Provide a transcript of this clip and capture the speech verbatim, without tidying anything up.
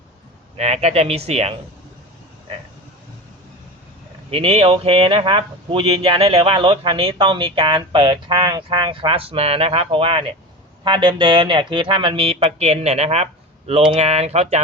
นะก็จะมีเสียง ทีนี้โอเคนะครับครูยืนยันได้เลยว่ารถคันนี้ต้องมีการเปิดข้างข้างคลัตช์มานะครับ เพราะว่าเนี่ยถ้าเดิมๆเนี่ยคือถ้ามันมีประเก็นเนี่ยนะครับ โรงงานเขาจะ